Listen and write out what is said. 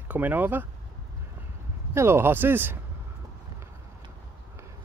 Coming over. Hello, horses.